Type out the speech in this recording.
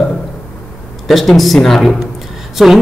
testing scenario. So in